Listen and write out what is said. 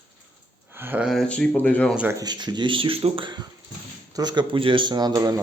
Czyli podejrzewam, że jakieś 30 sztuk. Troszkę pójdzie jeszcze na dole na